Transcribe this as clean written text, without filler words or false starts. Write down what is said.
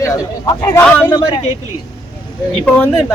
நான் அந்த மாதிரி கேட்கலையே. இப்ப வந்து.